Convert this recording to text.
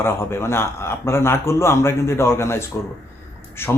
হবে। মানে আপনারা না করলেও আমরা কিন্তু এটা অর্গানাইজ করব।